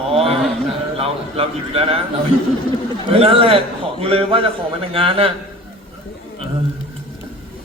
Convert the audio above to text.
เราหิวอีกแล้วนะ เออนั่นแหละกูเลยว่าจะขอมันแต่งงานน่ะ เออ